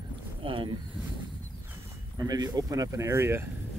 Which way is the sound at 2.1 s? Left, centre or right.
Right.